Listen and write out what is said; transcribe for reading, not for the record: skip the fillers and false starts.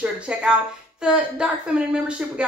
Sure to check out the Dark Feminine membership. We got